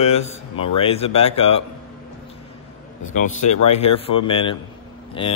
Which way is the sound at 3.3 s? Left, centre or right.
Left.